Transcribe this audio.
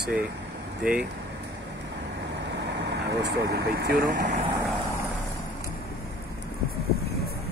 De agosto de 2021.